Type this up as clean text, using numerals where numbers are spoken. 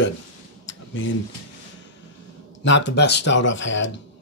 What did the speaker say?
Good. I mean, not the best stout I've had.